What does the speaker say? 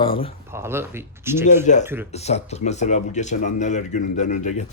Pahalı. Pahalı bir çiçek Binlerce türü. sattık mesela bu geçen anneler gününden önce.